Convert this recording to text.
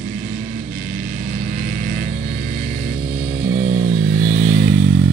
(no speech)